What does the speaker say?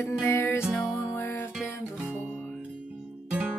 There is no one where I've been before.